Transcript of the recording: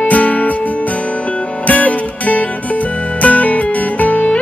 (no speech)